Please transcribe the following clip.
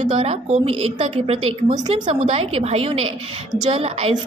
द्वारा कौमी एकता के प्रतीक मुस्लिम समुदाय के भाइयों ने जल, आइस।